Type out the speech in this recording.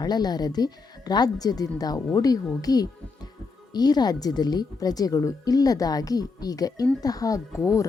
ಆಳಲಾರದೆ ರಾಜ್ಯದಿಂದ ಓಡಿ ಹೋಗಿ ಈ ರಾಜ್ಯದಲ್ಲಿ ಪ್ರಜೆಗಳು ಇಲ್ಲದಾಗಿ ಈಗ ಇಂತಹ ಘೋರ.